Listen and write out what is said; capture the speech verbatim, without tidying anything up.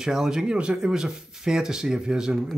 Challenging. You know, it was a, it was a fantasy of his, and.